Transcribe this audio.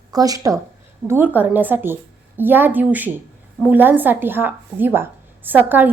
कष्ट दूर करण्यासाठी या दिवशी मुलांसाठी हा दिवा सकाळी.